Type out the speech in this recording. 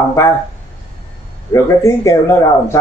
Bàn tay. Rồi cái tiếng kêu nó ra làm sao?